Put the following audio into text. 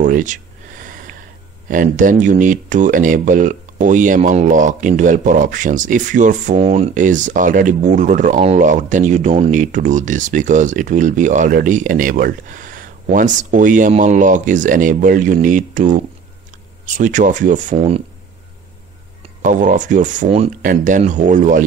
Storage, and then you need to enable OEM unlock in developer options. If your phone is already bootloader unlocked, then you don't need to do this because it will be already enabled. Once OEM unlock is enabled, you need to switch off your phone, power off your phone, and then hold volume.